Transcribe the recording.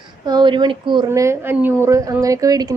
ഒരു മണിക്കൂറിന് 500 അങ്ങനെയൊക്കെ മേടിക്കുന്ന.